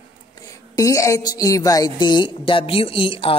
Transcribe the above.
T-H-E-Y, they, W-E-R,